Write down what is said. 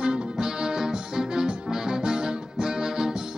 (no speech)